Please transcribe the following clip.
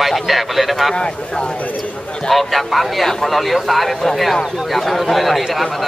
ไปที่แจกไปเลยนะครับ ออกจากปั๊มเนี่ยพอเราเลี้ยวซ้ายไปปุ๊บเนี่ยอย่าไปเลยตรงนี้นะครับ.